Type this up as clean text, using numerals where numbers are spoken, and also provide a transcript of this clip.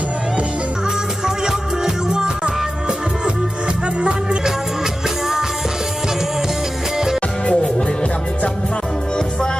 เขายกมือไหว้ กำนันยังไง โอ้เวรกรรมจำมีแฟ